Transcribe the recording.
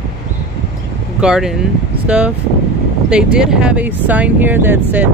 Garden stuff. They did have a sign here that said